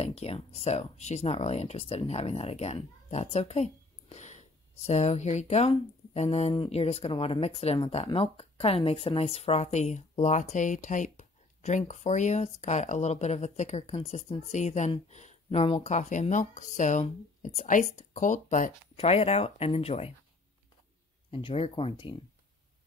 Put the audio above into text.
Thank you. So she's not really interested in having that again. That's okay. So here you go. And then you're just going to want to mix it in with that milk. Kind of makes a nice frothy latte type drink for you. It's got a little bit of a thicker consistency than normal coffee and milk. So it's iced cold, but try it out and enjoy. Enjoy your quarantine.